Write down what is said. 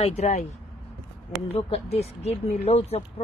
Dry. And look at this, give me loads of.